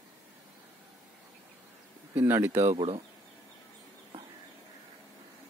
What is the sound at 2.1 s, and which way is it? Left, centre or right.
Speech, right.